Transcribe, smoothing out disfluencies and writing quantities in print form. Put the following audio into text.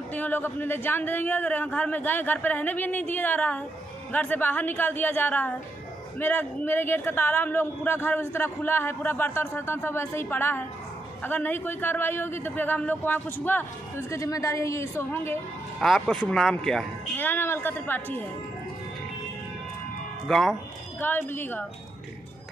तीनों लोग अपने लिए जान देंगे। अगर यहाँ घर में गए, घर पे रहने भी नहीं दिया जा रहा है, घर से बाहर निकाल दिया जा रहा है। मेरे गेट का ताला हम लोग पूरा घर उसी तरह खुला है, पूरा बर्तन सर्तन सब वैसे ही पड़ा है। अगर नहीं कोई कार्रवाई होगी तो फिर अगर हम लोग को वहाँ कुछ हुआ तो उसकी जिम्मेदारी है ये सो होंगे। आपका शुभ नाम क्या है? मेरा नाम अलका त्रिपाठी है। गांव? गाँव इमली गाँव।